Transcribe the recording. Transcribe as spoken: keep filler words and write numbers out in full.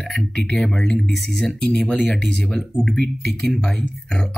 And T T I welding decision enable या disable would be taken by.